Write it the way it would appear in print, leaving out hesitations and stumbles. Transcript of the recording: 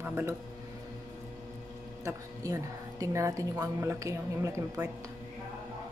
Balot. Tapos, yan. Tingnan natin yung ang malaki, yung malaking puwet.